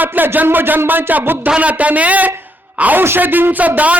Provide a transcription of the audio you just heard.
जन्मजन्मांच्या बुद्धांना त्याने औषधींचं दान.